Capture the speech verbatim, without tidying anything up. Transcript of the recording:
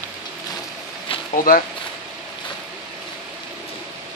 Hold that.